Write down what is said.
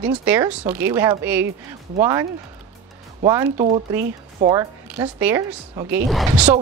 Stairs, okay? We have a 1, 1, 2, 3, 4 na stairs, okay? So,